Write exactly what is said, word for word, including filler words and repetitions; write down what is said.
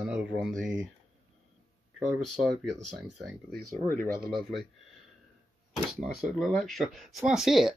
And over on the driver's side, we get the same thing, but these are really rather lovely. Just nice little extra. So that's it.